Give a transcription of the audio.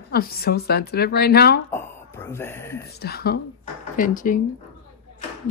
I'm so sensitive right now. Oh, prove it. Stop pinching.